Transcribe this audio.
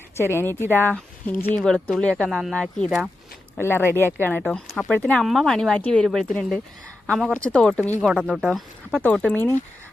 ചെറിയ അനിയത്തി ഇതാ ഇഞ്ചിയും വെളുത്തുള്ളിയൊക്കെ നന്നാക്കി ഇതാ എല്ലാം റെഡിയാക്കുകയാണ് കേട്ടോ. അപ്പോഴത്തേന് അമ്മ പണി മാറ്റി വരുമ്പോഴത്തേനുണ്ട് അമ്മ കുറച്ച് തോട്ടുമീൻ കൊണ്ടുവന്നു കേട്ടോ. അപ്പോൾ തോട്ടുമീൻ